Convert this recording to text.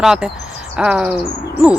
Ну,